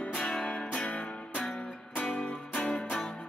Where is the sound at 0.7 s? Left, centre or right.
Left.